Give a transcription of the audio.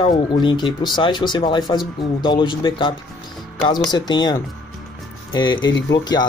O link aí para o site, você vai lá e faz o download do backup, caso você tenha ele bloqueado.